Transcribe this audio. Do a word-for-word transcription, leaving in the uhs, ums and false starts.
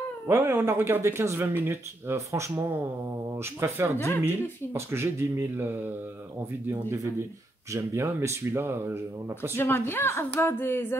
Ouais, ouais, on a regardé quinze vingt minutes. Euh, franchement, je préfère dix mille parce que j'ai dix mille euh, en vidéo, en D V D. J'aime bien, mais celui-là, euh, on n'a pas J'aimerais bien avoir des.